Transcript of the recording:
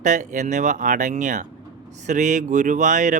എന്നിവ അടങ്ങിയ ശ്രീ ഗുരുവായൂരപ്പ.